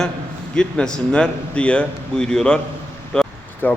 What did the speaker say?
Gitmesinler diye buyuruyorlar. Kitab.